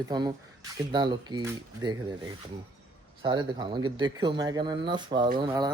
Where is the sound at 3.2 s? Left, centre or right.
Centre.